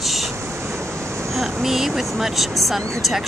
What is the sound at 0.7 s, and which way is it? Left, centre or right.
Waves, right.